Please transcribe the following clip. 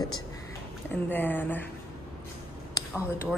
And then all the door.